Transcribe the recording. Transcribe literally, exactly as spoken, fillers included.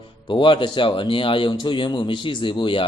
ဘဝတစ်လျှောက်အမြင်အာရုံချို့ယွင်းမှုမရှိစေဖို့ရာ။